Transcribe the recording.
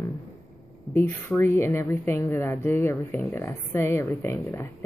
Be free in everything that I do, everything that I say, everything that I